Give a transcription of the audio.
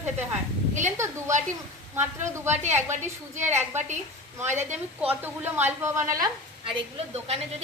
খেতে হয়। গেলেন তো দু বাটি, মাত্র দু বাটি, এক বাটি সুজি আর এক বাটি ময়দা দিয়ে আমি কতগুলো মালপোয়া বানালাম। আর এগুলো দোকানে যদি